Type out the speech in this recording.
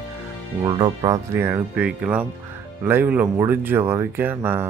உங்களோட பிரார்த்தனையை அனுப்பி வைக்கலாம். லைவில் முடிஞ்ச வரைக்கும் நான்.